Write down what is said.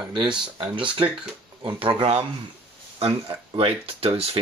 Like this, and just click on program and wait till it's finished.